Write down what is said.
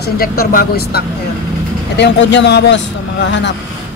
Injector bago stock. Ayun. Ito yung code niya mga boss, sa mga hanap.